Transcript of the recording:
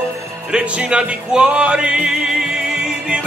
Regina di cuori.